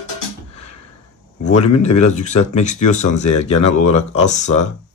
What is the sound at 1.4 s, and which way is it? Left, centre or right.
Speech, centre.